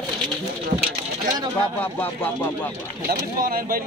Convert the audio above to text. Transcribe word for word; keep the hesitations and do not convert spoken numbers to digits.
బా బా బా బా బా బా.